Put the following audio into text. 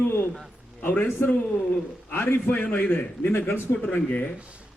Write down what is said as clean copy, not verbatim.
ಅವ್ರ ಹೆಸರು ಆರಿಫ ಏನೋ ಇದೆ, ನಿನ್ನೆ ಕಳ್ಸ್ಕೊಟ್ರು ನಂಗೆ.